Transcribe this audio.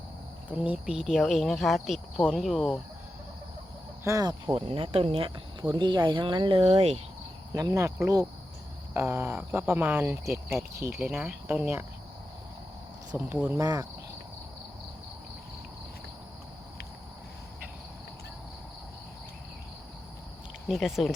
ต้นนี้ปีเดียวเองนะคะ ติดผลอยู่ 5 ผลนะต้นเนี้ย ผลใหญ่ๆทั้งนั้นเลย น้ำหนักลูก ก็ประมาณ 7-8 ขีดเลยนะต้นเนี้ย สมบูรณ์มาก นี่ก็0